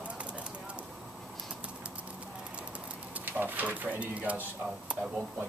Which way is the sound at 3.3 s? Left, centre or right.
Right.